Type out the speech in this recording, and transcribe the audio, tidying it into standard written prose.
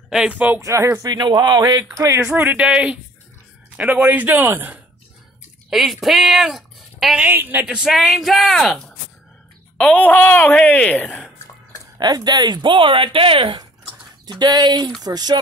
Hey folks, out here feeding old hoghead Cletus Roo today. And look what he's doing. He's peeing and eating at the same time. Old hoghead. That's Daddy's boy right there. Today, for some.